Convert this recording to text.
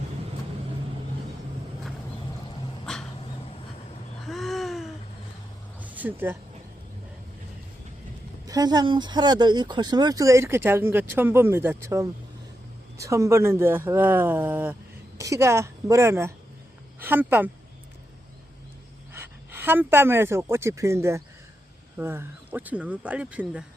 진짜 평상 살아도 이 코스모스가 이렇게 작은 거 처음 봅니다. 처음 보는데, 와, 키가 뭐라나, 한밤에서 꽃이 피는데, 와, 꽃이 너무 빨리 핀다.